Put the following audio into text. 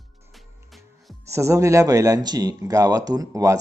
सजवलेल्या बैलांची गावातून.